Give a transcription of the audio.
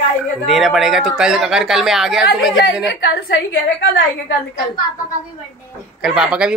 देना पड़ेगा। तो कल अगर कल मैं आ गया तो मैं गिफ्ट देना। कल सही कह रहे, कल आएंगे, कल कल पापा का भी बर्थडे है। कल पापा का भी।